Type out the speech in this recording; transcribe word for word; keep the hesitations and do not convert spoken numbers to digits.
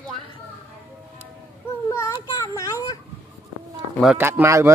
មើលកាត់ម៉ៅ។ មើលកាត់ម៉ៅមើល។